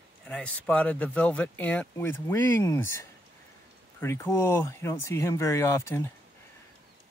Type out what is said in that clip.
And I spotted the velvet ant with wings. Pretty cool. You don't see him very often.